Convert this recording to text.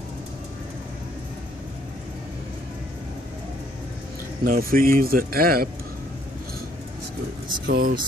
Now if we use the app, it's called